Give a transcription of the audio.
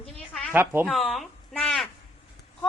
ใช่ไหมคะ ครับผม หนองนา